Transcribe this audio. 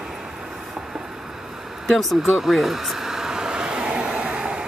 Them some good ribs.